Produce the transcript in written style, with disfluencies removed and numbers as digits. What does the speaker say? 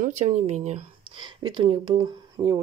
Но, тем не менее, вид у них был не очень.